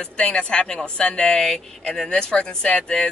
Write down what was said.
This thing that's happening on Sunday, and then this person said this.